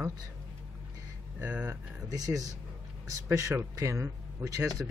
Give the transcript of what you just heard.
This is a special pin which has to